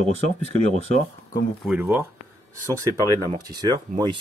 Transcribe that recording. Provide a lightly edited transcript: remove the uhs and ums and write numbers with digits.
Ressorts, puisque les ressorts, comme vous pouvez le voir, sont séparés de l'amortisseur. Moi ici,